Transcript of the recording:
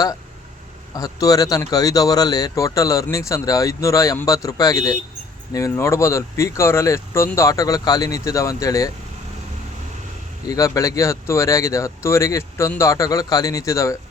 10:30 ತನಕ 5 ಅವರಲ್ಲಿ total earnings ಅಂದರೆ 580 ರೂಪಾಯಿ ಆಗಿದೆ. ನೀವು ಇಲ್ಲಿ ನೋಡ್ಬೋದು, ಅಲ್ಲಿ ಪೀಕ್ ಅವರಲ್ಲಿ ಎಷ್ಟೊಂದು ಆಟೋಗಳು ಖಾಲಿ ನಿಂತಿದ್ದಾವೆ ಅಂತೇಳಿ. ಈಗ ಬೆಳಗ್ಗೆ 10:30 ಆಗಿದೆ. 10:30ಗೆ ಎಷ್ಟೊಂದು ಆಟೋಗಳು ಖಾಲಿ ನಿಂತಿದ್ದಾವೆ.